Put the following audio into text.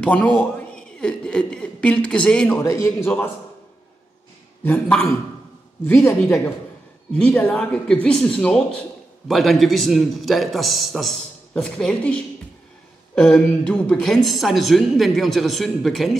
Porno-Bild gesehen oder irgend sowas. Mann, wieder Niederlage, Gewissensnot, weil dein Gewissen, das quält dich. Du bekennst seine Sünden, wenn wir unsere Sünden bekennen,